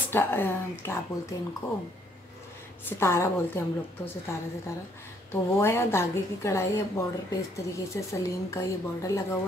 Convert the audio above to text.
क्या बोलते हैं इनको, सितारा बोलते हैं हम लोग तो, सितारा सितारा तो वो है। धागे की कढ़ाई है, बॉर्डर पे इस तरीके से सलीम का ये बॉर्डर लगा हुआ।